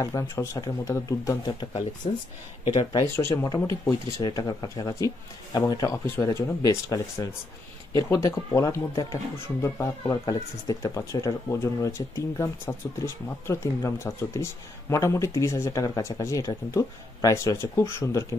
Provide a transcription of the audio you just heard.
4 গ্রাম 660-এর মধ্যে একটা দুর্দান্ত একটা কালেকশনস। এটার প্রাইস রয়েছে মোটামুটি 35,000 টাকার কাছাকাছি এবং এটা অফিস ওয়্যারের জন্য বেস্ট কালেকশনস। এরপর দেখো পলার মধ্যে একটা খুব সুন্দর পলার কালেকশনস দেখতে পাচ্ছ। এটার ওজন রয়েছে 3 গ্রাম 730, মাত্র 3 গ্রাম 730, মোটামুটি 30,000 টাকার কাছাকাছি এটা কিন্তু প্রাইস রয়েছে। খুব সুন্দর কিন্তু।